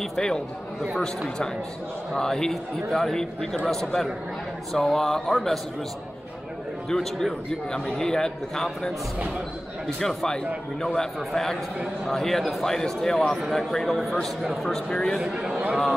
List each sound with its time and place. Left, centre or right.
0.0 s a man's voice: centre
2.1 s a man's voice: centre
6.9 s a man's voice: centre
9.9 s a man's voice: centre
14.9 s a man's voice: centre
15.1 s a man's voice: centre